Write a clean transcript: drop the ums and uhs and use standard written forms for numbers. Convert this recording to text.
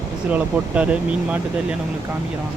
விசிறு வலை போட்டார். மீன் மாட்டுதா இல்லையான்னு உங்களுக்கு காமிக்கிறோம்.